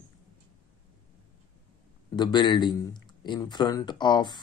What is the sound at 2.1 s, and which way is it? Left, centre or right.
Speech, centre.